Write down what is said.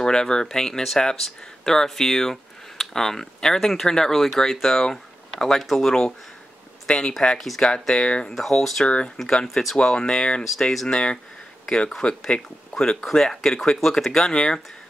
Or whatever, paint mishaps. There are a few. Everything turned out really great though. I like the little fanny pack he's got there. The holster, the gun fits well in there and it stays in there. Get a quick look at the gun here.